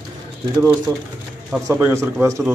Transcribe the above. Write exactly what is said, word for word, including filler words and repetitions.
ठीक है दोस्तों, आप सब भाइयों से रिक्वेस्ट है।